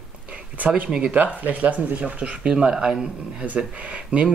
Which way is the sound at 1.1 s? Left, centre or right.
Right.